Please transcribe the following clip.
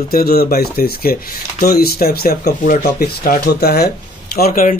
हैं 2022-23 के। तो इस टाइप से आपका पूरा टॉपिक स्टार्ट होता है। और करंट।